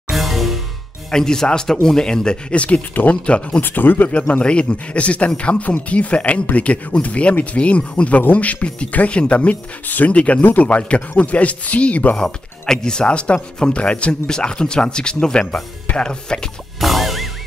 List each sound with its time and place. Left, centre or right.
0.1 s music: centre
1.1 s a man's voice: centre
2.5 s a man's voice: left
2.9 s speech: left
3.3 s speech: left
3.6 s speech: left
4.3 s a man's voice: left
9.8 s a man's voice: left
12.6 s a man's voice: centre
16.8 s music: centre